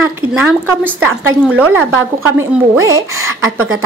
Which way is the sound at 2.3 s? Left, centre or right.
Centre.